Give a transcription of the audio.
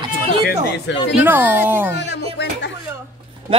¿Quién dice? No. No nos damos cuenta.